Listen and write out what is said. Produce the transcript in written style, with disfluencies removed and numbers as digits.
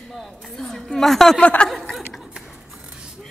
Mama.